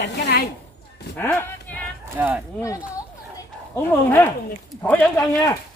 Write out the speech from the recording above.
Cái này. Hả? Rồi. Ừ. Uống luôn ha. Khỏi giảm cân nha.